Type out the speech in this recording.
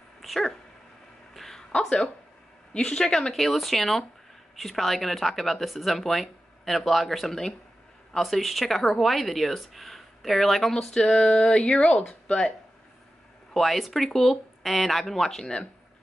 Sure. Also, you should check out Mackayla's channel. She's probably going to talk about this at some point in a vlog or something. Also, you should check out her Hawaii videos. They're like almost a year old, but Hawaii is pretty cool, and I've been watching them.